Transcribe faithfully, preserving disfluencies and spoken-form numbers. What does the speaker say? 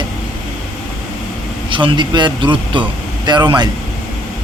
সন্দ্বীপের দূরত্ব তেরো মাইল।